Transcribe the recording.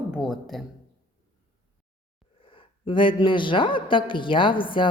Роботи. Ведмежаток я взяла.